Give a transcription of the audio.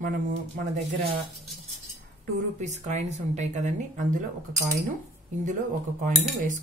మనము మన దగ్గర 2 రూపీస్ కాయిన్స్ ఉంటాయి కదండి, అందులో ఒక కాయిన్, ఇందులో ఒక కాయిన్.